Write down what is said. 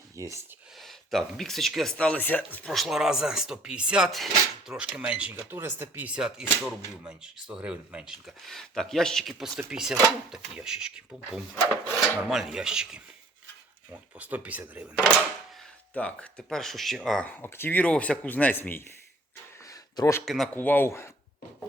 Есть. Так, біксочки осталися з прошлого разу 150, трошки меншенька, теж 150 і 100 рублів менше, 100 гривень меншенька. Так, ящики по 150, ну, такі ящички, пум-пум. Нормальні ящики. От, по 150 гривень. Так, тепер що ще? А, активірувався кузнець мій. Трошки накував.